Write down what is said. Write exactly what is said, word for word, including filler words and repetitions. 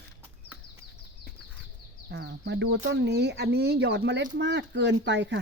มาดูต้นนี้อันนี้หยอดเมล็ดมากเกินไปค่ะ